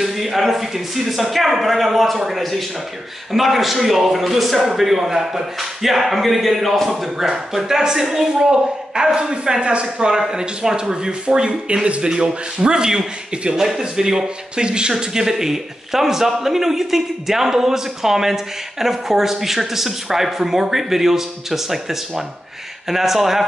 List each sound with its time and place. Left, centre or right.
0.0 s a man's voice: centre
8.4 s speech: right
10.3 s a man's voice: right
14.6 s speech: right
14.9 s a man's voice: centre